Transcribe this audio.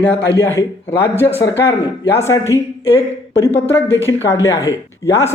आली आहे. राज्य सरकारने यासाठी एक परिपत्रक देखील काढले आहे. या.